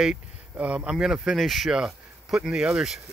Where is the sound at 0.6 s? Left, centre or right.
Centre.